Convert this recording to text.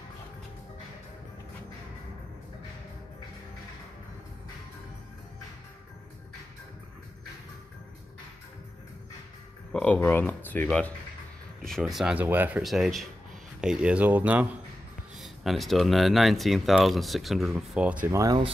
But overall, not too bad. Just showing signs of wear for its age. 8 years old now. And it's done 19,640 miles.